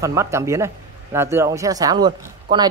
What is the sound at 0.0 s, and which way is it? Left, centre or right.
Speech, centre.